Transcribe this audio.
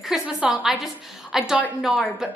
Christmas song. I don't know, but